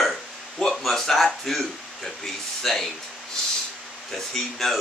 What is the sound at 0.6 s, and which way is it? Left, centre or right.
Speech, centre.